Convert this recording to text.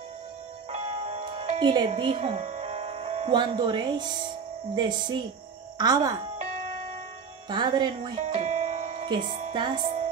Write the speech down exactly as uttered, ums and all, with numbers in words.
Y les dijo: cuando oréis, decid: Abba, Padre nuestro, que estás.